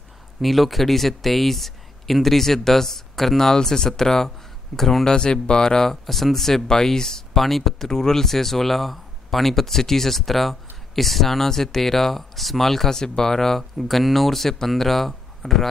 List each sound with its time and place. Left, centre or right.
0.4 s speech: centre